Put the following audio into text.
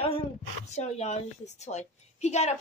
Show y'all his toy. He got a